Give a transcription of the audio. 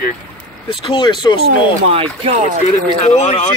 This cooler is so small. Oh my god. What's good is we had a lot of